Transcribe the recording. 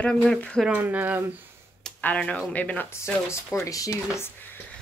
But I'm gonna put on, I don't know, maybe not so sporty shoes.